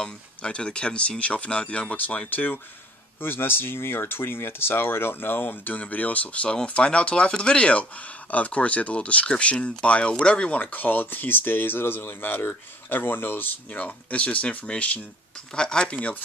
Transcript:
Right there, the Kevin Steen Show finale of the Young Bucks Volume 2. Who's messaging me or tweeting me at this hour? I don't know. I'm doing a video, so I won't find out till after the video. Of course, you have the little description, bio, whatever you want to call it these days. It doesn't really matter. Everyone knows, you know, it's just information hyping up.